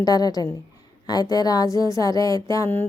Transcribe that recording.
అంటారటండి. అయితే రాజు సరే అయితే.